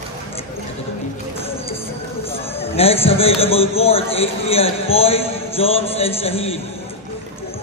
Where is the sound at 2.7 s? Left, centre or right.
Centre.